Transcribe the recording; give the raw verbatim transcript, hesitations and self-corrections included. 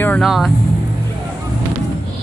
Or not.